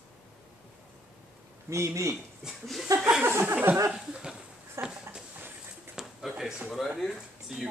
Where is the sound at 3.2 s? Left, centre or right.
Right.